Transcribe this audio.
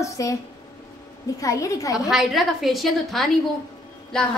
उससे दिखाइए दिखाइए। अब हाइड्रा का फेशियल तो था नहीं वो।